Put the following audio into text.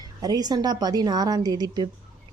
ரீசெண்டாக 16ஆம் தேதி.